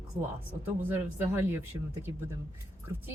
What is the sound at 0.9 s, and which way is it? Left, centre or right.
Speech, centre.